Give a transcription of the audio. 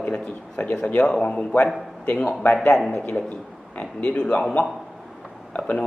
Laki-laki. Saja-saja orang perempuan tengok badan laki-laki. Dia duduk luar rumah, apa nama.